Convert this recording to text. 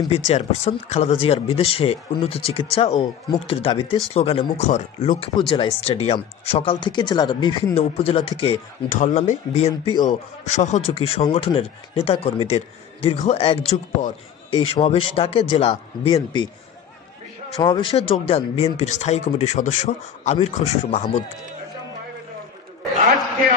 BNP chairperson Khaleda জিয়ার বিদেশে উন্নত চিকিৎসা ও মুক্তির দাবিতে স্লোগানে মুখর লক্ষ্মীপুর জেলা স্টেডিয়াম। সকাল থেকে জেলার বিভিন্ন উপজেলা থেকে ঢল নামে বিএনপি ও সহযোগী সংগঠনের নেতাকর্মীদের। দীর্ঘ এক যুগ পর এই সমাবেশ ডাকে জেলা বিএনপি। সমাবেশে যোগ দেন বিএনপির স্থায়ী কমিটির সদস্য আমির খসরু মাহমুদ। আজকে।